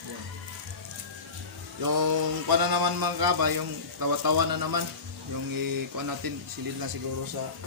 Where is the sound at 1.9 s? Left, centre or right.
Right.